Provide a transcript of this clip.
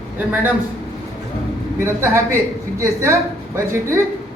ఏ madams, మీరంతా happy. Fit చేస్తే బయట.